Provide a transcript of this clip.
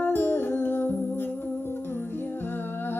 Hallelujah.